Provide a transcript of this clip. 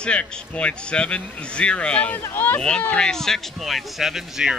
6.70. 136.70.